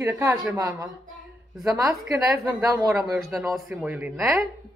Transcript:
I da kaže mama, za maske ne znam da li moramo još da nosimo ili ne.